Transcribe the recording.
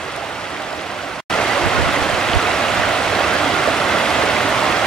(no speech)